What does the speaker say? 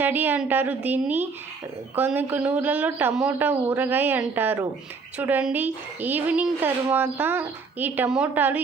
అంటారు దీన్ని. కొన్ని కొన్ని ఊర్లలో టమోటా ఊరగాయ అంటారు. చూడండి, ఈవినింగ్ తర్వాత ఈ టమోటాలు.